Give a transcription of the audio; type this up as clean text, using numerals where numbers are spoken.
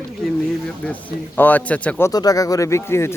কিনি বেশি। ও আচ্ছা আচ্ছা, কত টাকা করে বিক্রি হইতে?